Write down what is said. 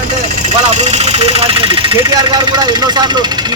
అంటే ఇవాళ అభివృద్ధికి పేరు కాల్చినది. కేటీఆర్ గారు కూడా ఎన్నోసార్లు ఈ